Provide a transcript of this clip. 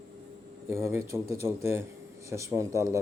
এভাবে চলতে চলতে শেষ পর্যন্ত আল্লাহর।